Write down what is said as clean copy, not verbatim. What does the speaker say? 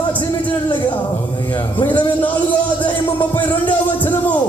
సాక్ష్యం ఇచ్చినట్లుగా అవునయ్యా. 24వ అధ్యాయము 32వ వచనము.